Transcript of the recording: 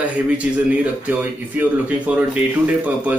Heavy चीजें नहीं रखते हो, if you are looking for a day to day purpose.